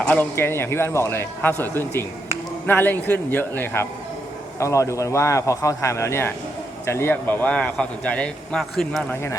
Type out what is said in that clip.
อารมณ์เกมอย่างพี่แว่นบอกเลย ภาพสวยขึ้นจริง น่าเล่นขึ้นเยอะเลยครับ ต้องรอดูกันว่าพอเข้าไทยมาแล้วเนี่ย จะเรียกแบบว่าความสนใจได้มากขึ้นมากน้อยแค่ไหน